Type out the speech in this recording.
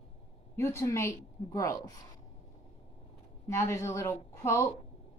Ultimate growth. Now there's a little quote.